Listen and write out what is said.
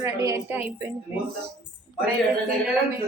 Ready అయితే అయిపోయింది friends. ఇప్పుడైతే తినడమే.